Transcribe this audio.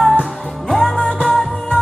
Never got.